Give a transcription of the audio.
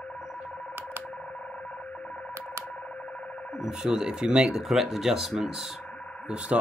I'm sure that if you make the correct adjustments, you'll start